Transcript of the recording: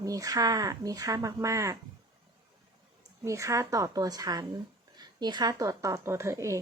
มีค่า มีค่ามากๆ มีค่าต่อตัวฉัน มีค่าต่อตัวเธอเอง